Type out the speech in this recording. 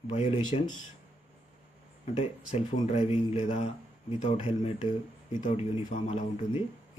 Violations అంటే cell phone driving లేదా without helmet, without uniform అలా ఉంటుంది.